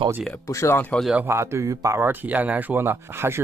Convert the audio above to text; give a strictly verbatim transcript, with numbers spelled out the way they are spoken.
调节，不适当调节的话，对于把玩体验来说呢，还是。